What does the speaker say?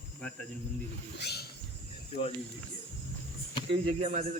માતાજીનું મંદિર હતું, જોવા જેવી જગ્યા. એવી જગ્યામાં.